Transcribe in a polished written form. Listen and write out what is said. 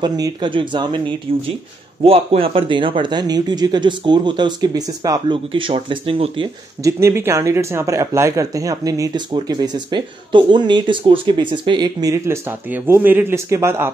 पर नीट का जो एग्जाम है, नीट यूजी, वो आपको यहाँ पर देना पड़ता है। नीट यूजी का जो स्कोर होता है उसके बेसिस पे आप लोगों की शॉर्टलिस्टिंग होती है। जितने भी कैंडिडेट्स यहाँ पर अप्लाई करते हैं अपने नीट स्कोर के बेसिस पे, तो उन नीट स्कोर्स के बेसिस पे एक मेरिट लिस्ट आती है। वो मेरिट लिस्ट के बाद आप